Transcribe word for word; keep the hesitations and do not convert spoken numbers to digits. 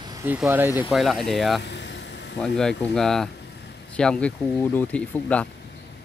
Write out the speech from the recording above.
Đi qua đây thì quay lại để uh, mọi người cùng uh, xem cái khu đô thị Phúc Đạt.